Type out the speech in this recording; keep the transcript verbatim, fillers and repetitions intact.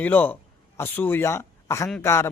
నీలో అసూయ, అహంకారం.